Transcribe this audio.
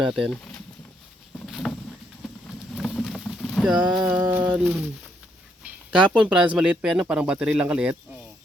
Natin. Yan. Kahapon, Franz, maliit pa yan, no? Parang battery lang kaliit. Oo.